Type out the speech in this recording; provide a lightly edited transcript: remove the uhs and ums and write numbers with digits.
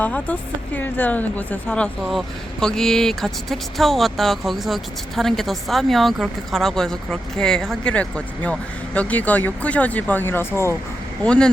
하더스필드라는 곳에 살아서 거기 같이 택시 타고 갔다가 거기서 기차 타는 게 더 싸면 그렇게 가라고 해서 그렇게 하기로 했거든요. 여기가 요크셔 지방이라서 오는